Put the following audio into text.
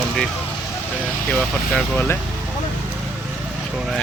মন্দিৰ সেৱা সৎকাৰ কৰালে।